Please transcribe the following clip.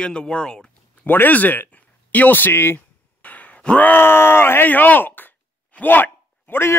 In the world. What is it? You'll see. Hey, Hulk! What? What are you